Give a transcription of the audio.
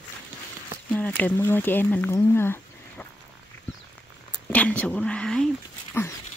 Nên là trời mưa chị em mình cũng tranh thủ ra hái.